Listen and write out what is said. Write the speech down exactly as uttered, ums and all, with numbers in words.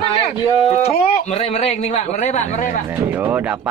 Yo. Mere mere ini, Pak, mere, Pak, mere, Pak. Yo, dapat.